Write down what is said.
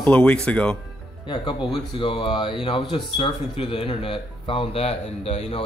Couple of weeks ago. Yeah, a couple of weeks ago, you know, I was just surfing through the internet, found that, and you know,